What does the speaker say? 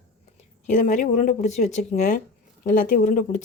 இதை மாதிரி உருண்டை பிடிச்சி வச்சுக்கோங்க. எல்லாத்தையும் உருண்டை பிடிச்சி.